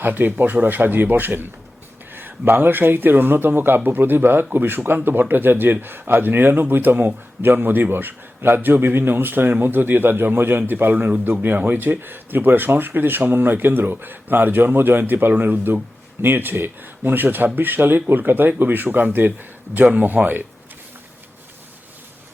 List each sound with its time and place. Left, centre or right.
0.0 s speech: right